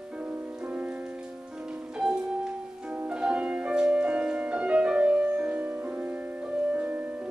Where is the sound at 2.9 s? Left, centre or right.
Centre.